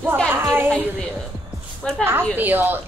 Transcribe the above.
Just gotta get it how you live. What about you? I feel